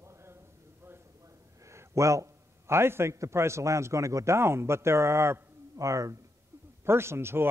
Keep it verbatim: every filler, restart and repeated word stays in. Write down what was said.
Well, I think the price of land is going to go down, but there are, are persons who